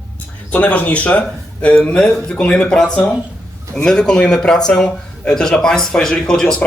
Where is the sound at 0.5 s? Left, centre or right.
Left.